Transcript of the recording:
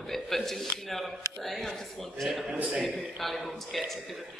Bit, but do you know what I'm saying? I just want to, I think it'd be really valuable to get a bit of